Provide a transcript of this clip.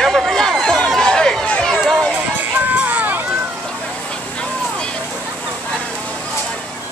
Number 6.